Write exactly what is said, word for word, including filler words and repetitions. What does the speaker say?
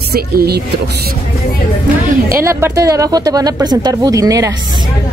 Litros. En la parte de abajo te van a presentar budineras.